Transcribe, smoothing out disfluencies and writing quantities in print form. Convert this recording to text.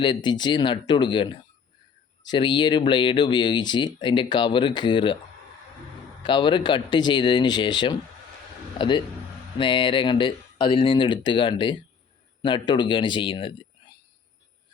എത്തിച്ച് നട്ടുകൊടുക്കുകയാണ്. ചെറിയൊരു ബ്ലേഡ് ഉപയോഗിച്ച് അതിന്റെ കവറ് കീറുക. കവറ് കട്ട് ചെയ്തതിന് ശേഷം അത് നേരെ കണ്ട് അതിൽ നിന്ന് എടുത്തുകാണ്ട് നട്ടുകൊടുക്കുകയാണ് ചെയ്യുന്നത്.